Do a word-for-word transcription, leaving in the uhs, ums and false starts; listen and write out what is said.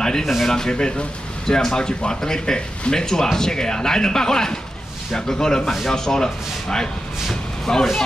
来，恁两个人去买，这样包一盘，等于白，毋免煮啊，熟的啊。来两百块来，两个客人买要收了，来，老尾。